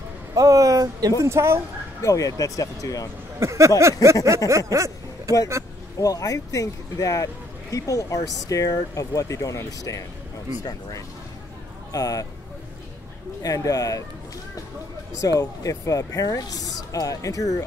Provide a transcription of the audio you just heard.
Infantile? Oh yeah, that's definitely too young. But well, I think that people are scared of what they don't understand. Oh, it's starting to rain. So if parents enter